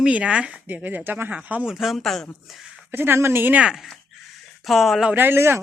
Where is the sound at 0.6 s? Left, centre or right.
Right.